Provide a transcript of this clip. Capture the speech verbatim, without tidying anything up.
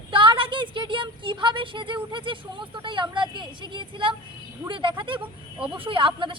তার আগে স্টেডিয়াম কিভাবে সেজে উঠেছে সমস্তটাই আমরা আজকে এসে গিয়েছিলাম ঘুরে দেখাতে এবং অবশ্যই আপনাদের।